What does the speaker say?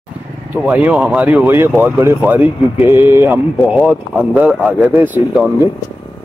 तो भाइयों हमारी हो गई है बहुत बड़ी ख्वारी, क्योंकि हम बहुत अंदर आ गए थे स्टील टाउन के।